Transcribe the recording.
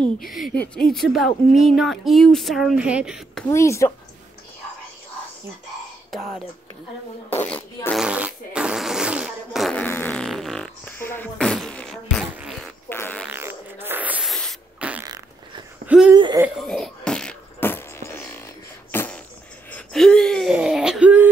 It's about me, not you, Siren Head. Please don't. He already lost the bed. Gotta be. I don't want to be I don't want. What I want is to tell you what my mum thought in an.